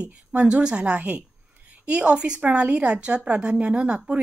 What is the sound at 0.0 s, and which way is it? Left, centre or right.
A woman's voice, right.